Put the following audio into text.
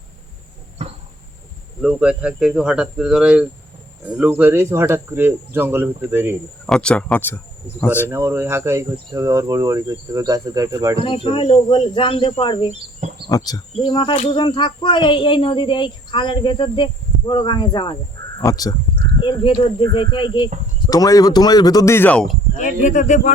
নৌকায় থাকতে থাকতে হঠাৎ করে ধরো নৌকায় রয়েছে, হঠাৎ করে জঙ্গলের ভিতরে বেরিয়ে এলো। আচ্ছা আচ্ছা। কিছু করে না, ওর ওই হাঁকাই করতে হবে, ওর বড়ি বড়ি করতে হবে, গাছের গাড়িটা বাড়ি দিতে হবে। অনেক সময় লোক জানতে পারবে। আচ্ছা। দুই মাথায় দুজন থাকবো, এই নদীর এই খালের ভেতর দিয়ে বড় গাঙে যাওয়া যায়। আচ্ছা। এর ভেতর দিয়ে যেতে হয় গিয়ে। তোমরা এর ভেতর দিয়ে যাও? এর ভেতর দিয়ে।